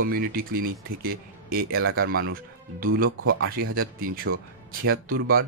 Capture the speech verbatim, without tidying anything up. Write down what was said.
Community clinic থেকে এ এলাকার মানুষ দু লক্ষ আশি হাজার তিনশো ছিয়াত্তর বার।